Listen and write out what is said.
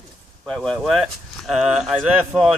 Wait, wait, wait. I therefore